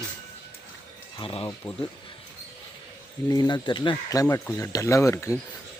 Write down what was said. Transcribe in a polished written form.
6 ஆக போகுது. இன்னும் என்ன தெரில, கிளைமேட் கொஞ்சம் டல்லாகவே இருக்குது.